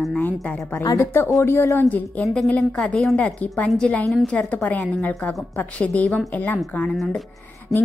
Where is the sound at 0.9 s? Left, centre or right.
Left.